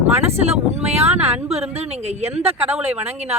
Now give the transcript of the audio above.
மனசுல உண்மையான அன்பு இருந்து நீங்க எந்த கடவுளை வணங்கினாலும்.